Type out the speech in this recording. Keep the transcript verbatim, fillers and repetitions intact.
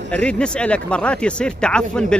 نريد نسألك، مرات يصير تعفن.